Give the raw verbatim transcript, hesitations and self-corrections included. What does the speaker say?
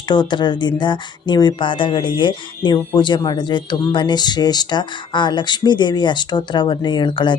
ಅಷ್ಟೋತ್ತರದಿಂದ ನೀವು ಈ ಪಾದಗಳಿಗೆ ನೀವು ಪೂಜೆ ಮಾಡಿದ್ರೆ ತುಂಬಾ ಶ್ರೇಷ್ಠ. ಆ ಲಕ್ಷ್ಮೀ ದೇವಿಯ ಅಷ್ಟೋತ್ತರವನ್ನು ಹೇಳ್ಕೊಳ್ಳೋದು.